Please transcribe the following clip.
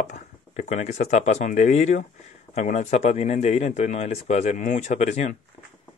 Recuerden que estas tapas son de vidrio, algunas tapas vienen de vidrio, entonces no se les puede hacer mucha presión.